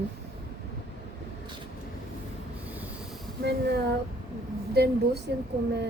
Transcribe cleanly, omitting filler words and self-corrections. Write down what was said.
Men den bussen kommer.